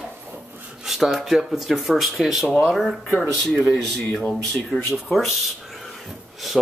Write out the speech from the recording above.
Stocked up with your first case of water, courtesy of AZ Homeseekers, of course. So